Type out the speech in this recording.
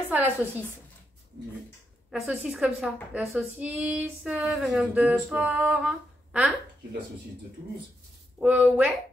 Ça, la saucisse. Oui. La saucisse comme ça. La saucisse, la viande de porc. Hein? J'ai de la saucisse de Toulouse. Ouais.